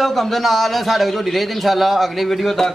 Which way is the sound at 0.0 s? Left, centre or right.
Centre.